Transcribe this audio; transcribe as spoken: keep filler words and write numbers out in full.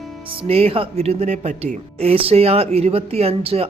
സ്നേഹ വിരുന്നിനെ പറ്റിയും ഏശയ്യാ ഇരുപത്തിയഞ്ച്.